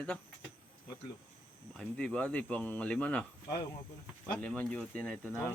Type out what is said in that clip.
Ito. Tatlo. Hindi ba, di pang lima na. Ay, oo nga pala. Pang limang duty na ito na.